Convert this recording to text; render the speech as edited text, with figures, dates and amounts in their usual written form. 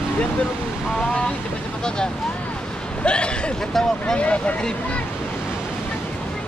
Yang belum ini cepat-cepat saja. Kita tahu aku kan berapa trip.